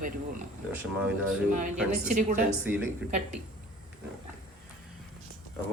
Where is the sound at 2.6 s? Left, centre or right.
Centre.